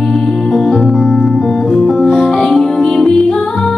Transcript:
And you give me all.